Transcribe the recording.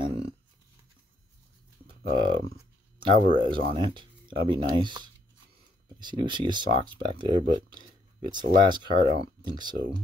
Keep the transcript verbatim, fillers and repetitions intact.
And um, Alvarez on it. That'll be nice. I do see his socks back there, but if it's the last card, I don't think so.